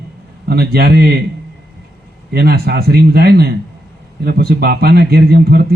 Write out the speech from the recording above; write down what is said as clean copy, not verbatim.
અને જ્યારે એના સાસરીમાં જાય ને એટલે પછી બાપાના ઘેર જેમ ફરતી.